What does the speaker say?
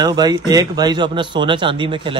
भाई एक भाई जो अपना सोना चांदी में खेला।